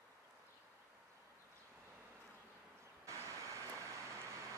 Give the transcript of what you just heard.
(no speech)